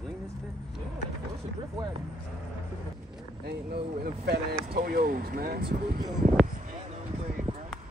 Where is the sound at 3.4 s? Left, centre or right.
Right.